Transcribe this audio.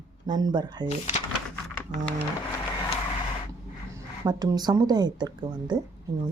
நண்பர்கள் மற்றும் சமுதாயத்திற்கு வந்து நீங்கள்.